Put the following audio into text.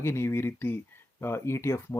ನೀವು ಈ ರೀತಿ ETF.